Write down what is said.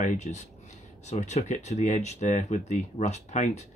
Ages. So I took it to the edge there with the rust paint.